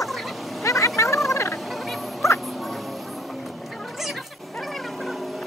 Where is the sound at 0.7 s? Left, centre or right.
Left.